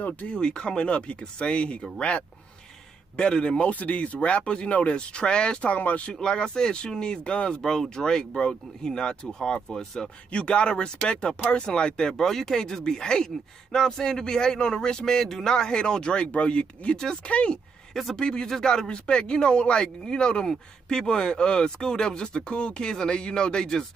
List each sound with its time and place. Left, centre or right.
0.0 s speech: left
0.4 s speech: centre
5.7 s speech: left
6.2 s speech: centre
10.3 s speech: left